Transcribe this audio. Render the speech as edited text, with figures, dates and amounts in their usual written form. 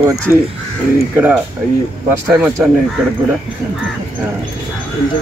వచ్చి ఇక్కడ ఈ ఫస్ట్ టైం వచ్చాను నేను ఇక్కడికి కూడా.